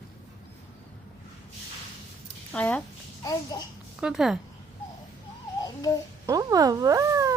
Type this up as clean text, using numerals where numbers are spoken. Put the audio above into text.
আয়াত কোথায়? ও বাবা।